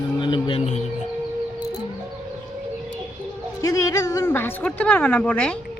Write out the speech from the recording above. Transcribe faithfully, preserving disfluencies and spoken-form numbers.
নাহলে ব্যান্ড হয়ে যাবে। কিন্তু এটা তো তুমি ভাঁজ করতে পারবে না পরে।